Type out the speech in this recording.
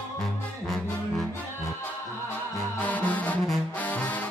Me de olvidar.